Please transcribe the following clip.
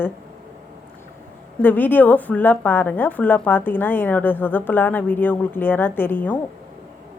இந்த வீடியோவை ஃபுல்லாக பாருங்கள். ஃபுல்லாக பார்த்தீங்கன்னா என்னோடய சொதப்பலான வீடியோ உங்களுக்கு கிளியராக தெரியும்.